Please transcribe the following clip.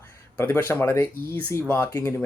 പ്രതിപക്ഷം വളരെ ഈസി വാക്കിങ്ങിന്.